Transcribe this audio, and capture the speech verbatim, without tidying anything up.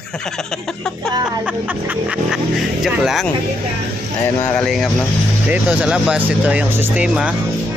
Joke lang. Ayan mga kalingap, no. Dito sa labas, ito yung sistema.